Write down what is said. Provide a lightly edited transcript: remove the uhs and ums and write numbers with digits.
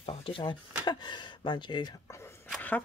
Far, did I? Mind you, I have.